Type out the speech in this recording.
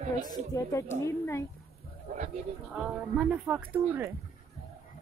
Площади этой длинной мануфактуры.